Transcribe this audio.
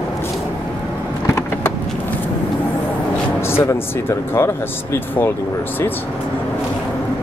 Seven-seater car has split folding rear seats.